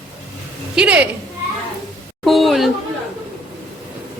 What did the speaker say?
কি রে ফুল।